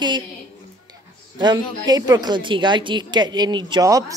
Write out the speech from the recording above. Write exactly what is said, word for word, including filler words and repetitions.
Um, hey Brooklyn T Guy, do you get any jobs?